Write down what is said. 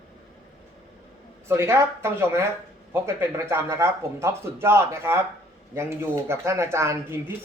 สวัสดีครับท่านผู้ชมฮะพบกันเป็นประจำนะครับ ผมท็อปสุดยอดนะครับ ยังอยู่กับท่านอาจารย์พิมพิ